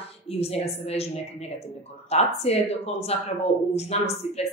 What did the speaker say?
i uz njega se vežu neke negativne konotacije, dok on zapravo u znanosti predstavlja